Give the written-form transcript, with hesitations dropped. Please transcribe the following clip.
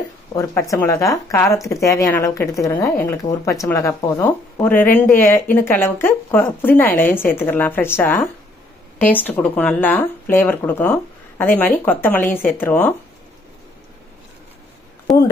ஒரு பச்சை மிளகா, காரத்துக்கு தேவையான அளவுக்கு எடுத்துக்கிறோங்க. எங்களுக்கு ஒரு பச்சை மிளகா போதும். ஒரு 2 இணுக்கு அளவுக்கு புதினா இலையும் சேர்த்துக்கலாம். ஃப்ரெஷ்ஷாக டேஸ்ட் கொடுக்கும், நல்லா ஃப்ளேவர் கொடுக்கும். அதே மாதிரி கொத்தமல்லியும் சேர்த்துருவோம். பூண்டு.